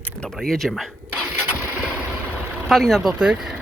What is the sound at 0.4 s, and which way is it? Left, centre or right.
Speech, centre.